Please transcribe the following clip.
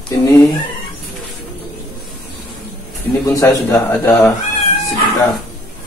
Ini bonsai sudah ada sekitar.